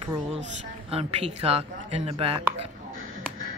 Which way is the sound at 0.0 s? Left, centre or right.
Right.